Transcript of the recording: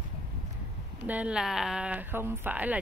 Nên là không phải là.